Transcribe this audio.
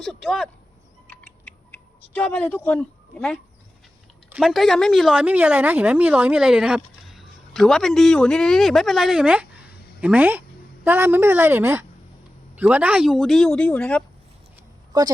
สุดยอด สุดยอดมาเลยทุกคนเห็นไหม มันก็ยังไม่มีรอยไม่มีอะไรนะเห็นไหมมีรอยไม่มีอะไรเลยนะครับ ถือว่าเป็นดีอยู่นี่นี่นี่ไม่เป็นไรเลยเห็นไหมเห็นไหมด้านล่างมันไม่เป็นไรเลยเห็นไหม ถือว่าได้อยู่ดีอยู่ดีอยู่นะครับ